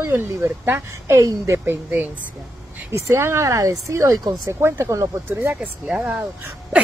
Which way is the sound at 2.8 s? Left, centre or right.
Right.